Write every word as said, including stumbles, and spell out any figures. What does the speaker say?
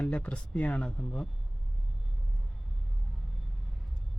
നല്ല ക്രിസ്പിയാണ് സംഭവം.